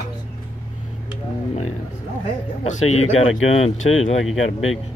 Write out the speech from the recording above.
Man. Oh, heck, I see you got a gun too. Like you got a big.